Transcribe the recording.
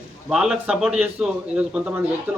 వాళ్ళకు సపోర్ట్ చేస్తూ ఈరోజు కొంతమంది వ్యక్తులు.